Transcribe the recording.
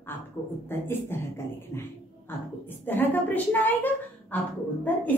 आपको उत्तर इस तरह का लिखना है। आपको इस तरह का प्रश्न आएगा, आपको उत्तर इस।